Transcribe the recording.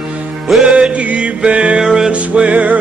Would you bear and swear?